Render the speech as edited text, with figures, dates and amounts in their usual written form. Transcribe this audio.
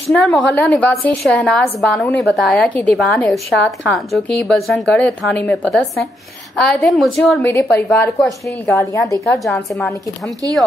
मोहल्ला निवासी शहनाज बानो ने बताया कि दीवान इरशाद खान, जो कि बजरंगगढ़ थाने में पदस्थ हैं, आए दिन मुझे और मेरे परिवार को अश्लील गालियां देकर जान से मारने की धमकी।